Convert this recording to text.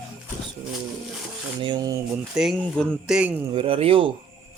So, ano yung gunting? Gunting, where are you?